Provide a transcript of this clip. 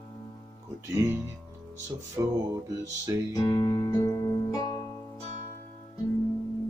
Gå dit så får du se.